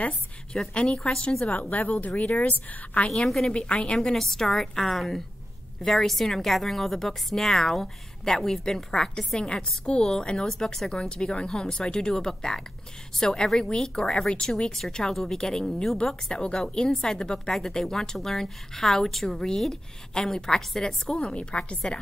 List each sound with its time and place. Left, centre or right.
0.5 s a woman's voice: centre